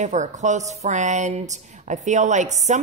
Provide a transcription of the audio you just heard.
or a close friend. I feel like